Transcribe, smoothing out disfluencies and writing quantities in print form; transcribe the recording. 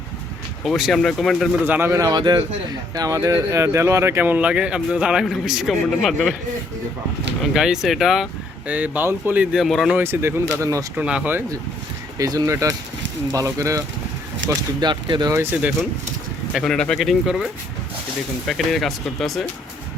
অবশ্যই আপনারা কমেন্টের মধ্যে জানাবেন আমাদের আমাদের দেলোয়ারের কেমন লাগে, আপনারা জানাবেন অবশ্যই কমেন্টের মাধ্যমে। গাইস, এটা এই বাউল পলি দিয়ে মোড়ানো হয়েছে দেখুন, যাতে নষ্ট না হয়, এই জন্য এটা ভালো করে কস্টিপ দিয়ে আটকে দেওয়া হয়েছে। দেখুন এখন এটা প্যাকেটিং করবে, এই দেখুন প্যাকেটিংয়ের কাজ করতেছে।